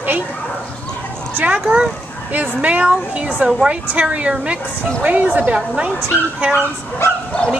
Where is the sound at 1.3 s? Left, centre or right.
Right.